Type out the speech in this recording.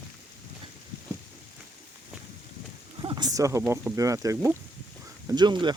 А з цього боку бювет як був. В джунглях.